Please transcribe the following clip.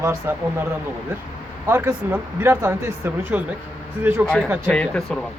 Varsa onlardan da olabilir. Arkasından birer tane test kitabını çözmek size çok şey katacak yani. TYT soru.